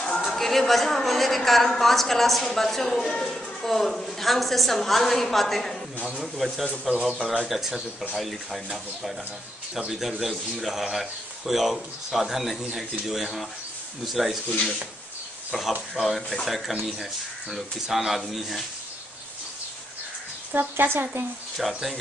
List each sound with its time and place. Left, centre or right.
0.2 s a woman's voice: centre
7.0 s a woman's voice: centre
9.8 s a woman's voice: centre
15.5 s speech: centre
15.9 s a woman's voice: centre
20.5 s speech: right
21.6 s a woman's voice: centre